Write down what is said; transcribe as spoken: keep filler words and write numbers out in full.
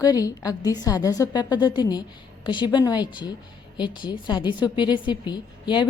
करी अगदी साध्या सोप्या पद्धतीने कशी बनवायची याची साधी सोपी रेसिपी या.